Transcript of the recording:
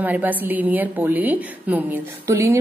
हमारे पास linear polynomial. तो linear